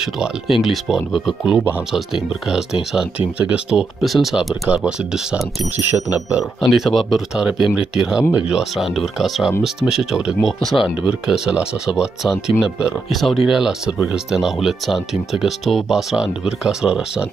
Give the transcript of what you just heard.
ተሽጧል። የእንግሊዝ ፓውንድ በበኩሉ በ59 ብር ከ29 ሳንቲም ተገዝቶ በ60 ብር ከ46 ሳንቲም ሲሸጥ ነበር። አንድ የተባበሩት አረብ ኤምሬት ዲርሃም መግዣው 11 ብር ከ15፣ መሸጫው ደግሞ 11 ብር ከ37 ሳንቲም ነበር። የሳውዲ ሪያል 10 ብር ከ92 ሳንቲም ተገዝቶ በ11 ብር ከ14 ሳንቲም።